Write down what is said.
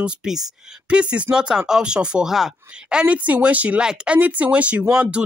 Choose peace. Peace is not an option for her. Anything wey she like, anything wey she wan do.